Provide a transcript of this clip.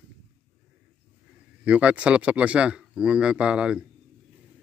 Yung kahit salapsap lang siya. Huwag mo lang paharalin.